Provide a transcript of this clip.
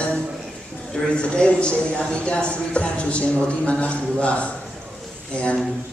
Then during the day we say the Amidah three times, we say Modim Anachnu Lach. And